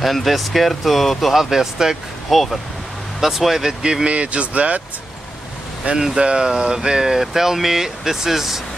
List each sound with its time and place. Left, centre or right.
0.0 s speech: centre
2.2 s speech: centre
3.8 s speech: right
5.9 s speech: centre